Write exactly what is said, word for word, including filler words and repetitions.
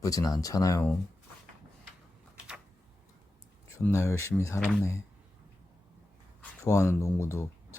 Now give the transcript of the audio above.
나쁘진 않잖아요. 존나 열심히 살았네. 좋아하는 농구도.